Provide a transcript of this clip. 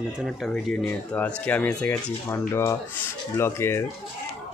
নতুন একটা ভিডিও নিয়ে। তো আজকে আমি এসে গেছি পান্ডুয়া ব্লকের।